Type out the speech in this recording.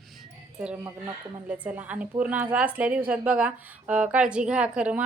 तर मग नको म्हणलं चला. आणि पूर्ण असं असल्या दिवसात बघा काळजी घ्या खरं.